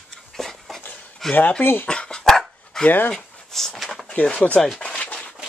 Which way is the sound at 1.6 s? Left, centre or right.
Left.